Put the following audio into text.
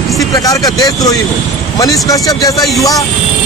किसी प्रकार का देशद्रोही हो। मनीष कश्यप जैसा युवा।